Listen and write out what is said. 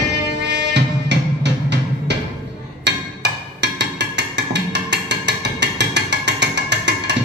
(no speech)